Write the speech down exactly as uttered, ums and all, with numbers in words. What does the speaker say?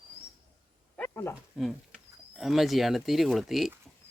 ഉണ്ടോ? ഉം. അമ്മച്ചിയാണ് തിരി കൊളുത്തി.